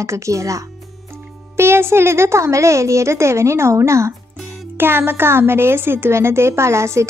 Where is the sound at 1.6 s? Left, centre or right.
Right.